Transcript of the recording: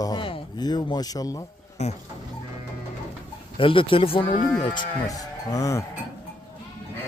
He. İyi maşallah. Hı. Elde telefon olur ya çıkmaz. Ha.